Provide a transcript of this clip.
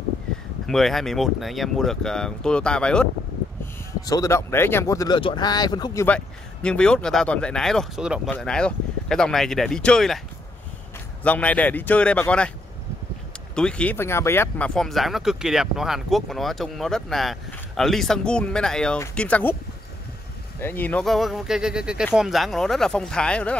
10 hay 11 này anh em mua được Toyota Vios số tự động. Đấy, anh em có thể lựa chọn hai phân khúc như vậy. Nhưng Vios người ta toàn dạy lái thôi, số tự động toàn dạy lái thôi. Cái dòng này thì để đi chơi này. Dòng này để đi chơi đây bà con này. Túi khí phanh ABS mà form dáng nó cực kỳ đẹp, nó Hàn Quốc mà nó trông nó rất là Lee Sang-gun với lại Kim Sang Húc. Đấy, nhìn nó có cái form dáng của nó rất là phong thái, rất là.